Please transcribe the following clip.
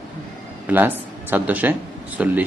Plus 4 দশে 40।